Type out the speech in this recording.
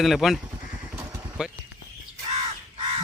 పోండి.